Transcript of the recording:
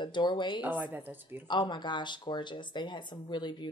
doorways. Oh, I bet that's beautiful. Oh my gosh, gorgeous. They had some really beautiful.